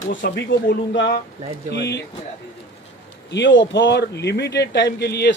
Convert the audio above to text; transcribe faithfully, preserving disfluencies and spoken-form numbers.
वो सभी को बोलूँगा कि ये offer limited time के लिए।